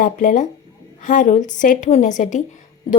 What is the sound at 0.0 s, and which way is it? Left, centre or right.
A woman's voice, left.